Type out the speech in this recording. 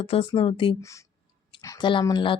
नव्हती. चला म्हणलं.